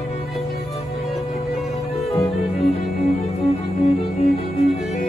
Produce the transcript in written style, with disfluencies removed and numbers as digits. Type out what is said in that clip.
(no speech)